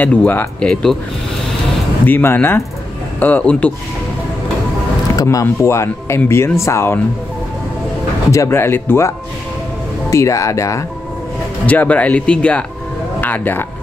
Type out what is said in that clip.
Dua, yaitu dimana untuk kemampuan ambient sound Jabra Elite 2 tidak ada, Jabra Elite 3 ada.